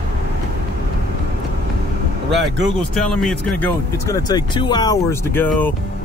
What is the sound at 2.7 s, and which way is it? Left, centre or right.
Speech, centre.